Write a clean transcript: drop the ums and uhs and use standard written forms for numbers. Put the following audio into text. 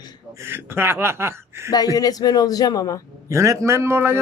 Vallahi. Ben yönetmen olacağım ama. Yönetmen mi olacaksın?